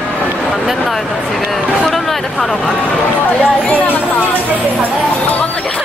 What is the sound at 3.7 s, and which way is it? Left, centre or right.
Speech, left.